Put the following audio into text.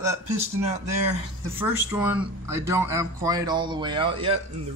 That piston out there, the first one I don't have quite all the way out yet, and the